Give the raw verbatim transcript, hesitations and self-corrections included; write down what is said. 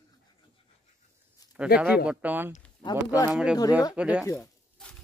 ତ ଚାଲ, ବର୍ତ୍ତମାନ ବର୍ତ୍ତମାନ ଆମେ ଟିକେ ବ୍ରସ୍ କରିବା। ଦେଖିବା।